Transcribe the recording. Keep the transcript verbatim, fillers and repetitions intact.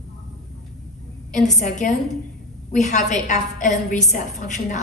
In the second, we have a F N reset functionality.